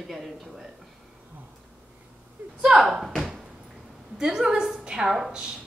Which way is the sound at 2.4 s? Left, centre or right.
Right.